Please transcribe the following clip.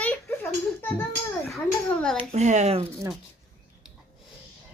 একটু ঠান্ডা ঠান্ডা লাগে। হ্যাঁ, না।